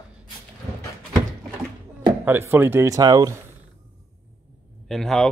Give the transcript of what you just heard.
Had it fully detailed in-house.